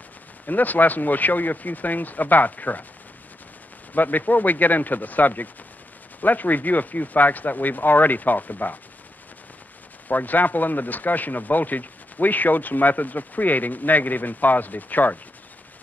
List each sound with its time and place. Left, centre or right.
0.5 s speech: left
3.9 s speech: left
10.0 s speech: left